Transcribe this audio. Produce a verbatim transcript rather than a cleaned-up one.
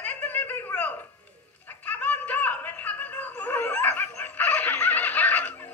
In the living room. Now come on down and have a look.